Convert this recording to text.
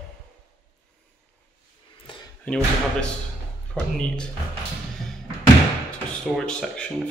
And you also have this quite neat storage section.